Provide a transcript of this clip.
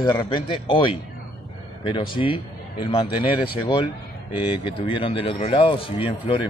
De repente hoy, pero sí el mantener ese gol que tuvieron del otro lado, si bien Flores.